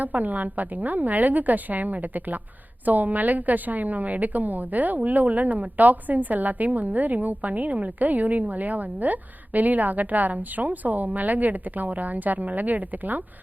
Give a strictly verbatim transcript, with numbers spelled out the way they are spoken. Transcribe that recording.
பண்ணலான்னு பார்த்தீங்கன்னா மிளகு கஷாயம் எடுத்துக்கலாம். ஸோ மிளகு கஷாயம் நம்ம எடுக்கும் போது உள்ளே உள்ள நம்ம டாக்ஸின்ஸ் எல்லாத்தையும் வந்து ரிமூவ் பண்ணி நம்மளுக்கு யூரின் வழியாக வந்து வெளியில் அகற்ற ஆரம்பிச்சிடும். ஸோ மிளகு எடுத்துக்கலாம், ஒரு அஞ்சாறு மிளகு எடுத்துக்கலாம்.